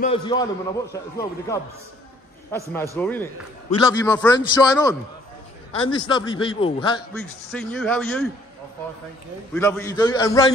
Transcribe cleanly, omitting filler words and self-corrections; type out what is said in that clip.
Mersea Island when I watched that as well with the Cubs. That's a mad story, isn't it? We love you, my friend. Shine on. And this lovely people. We've seen you. How are you? I'm fine, thank you. We love what you do. And Rain.